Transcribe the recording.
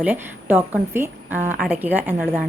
Token ഫീ അടയ്ക്കുക എന്നുള്ളതാണ്.